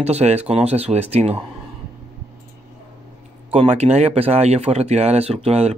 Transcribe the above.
Se desconoce su destino. Con maquinaria pesada ayer fue retirada la estructura del